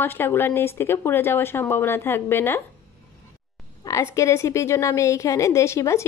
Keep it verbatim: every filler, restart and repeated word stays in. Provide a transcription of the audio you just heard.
মশলাগুলো নিচ থেকে পুড়ে যাওয়ার সম্ভাবনা থাকবে না। আজকের রেসিপির জন্য আমি এইখানে দেশি বা